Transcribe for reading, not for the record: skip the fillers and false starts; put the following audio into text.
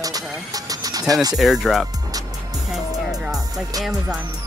Over. Tennis airdrop. Tennis airdrop, like Amazon.